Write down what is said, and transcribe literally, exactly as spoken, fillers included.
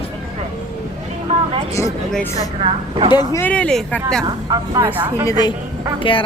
Delhi വരെയല്ലേ? Correct. ഇനി ദേ കേറാ.